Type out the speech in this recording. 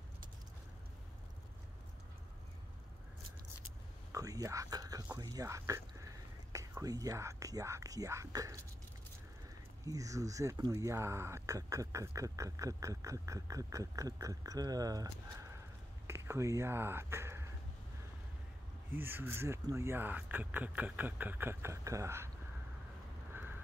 Kako je jak, kako je jak, kako je jak, jak, jak. Izuzetno jak, k, k, k, k, k, k, k, k, k, k, k, k. Kako je jak. Izuzetno jak, k, k, k, k, k, k, k.